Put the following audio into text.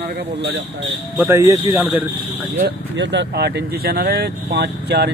का बोला जाता है। बताइए इसकी जानकारी। ये 8 इंची चैनल है, 5-4।